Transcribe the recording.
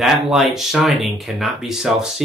That light shining cannot be self-seeking.